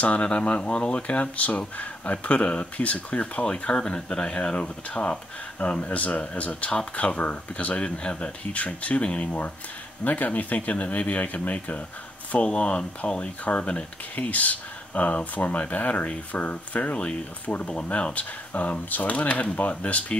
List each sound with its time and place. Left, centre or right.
0.0 s speech: left